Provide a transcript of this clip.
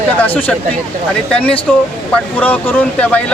असू शकते आणि त्यांनीच तो पाठपुरावा करून त्या बाईला.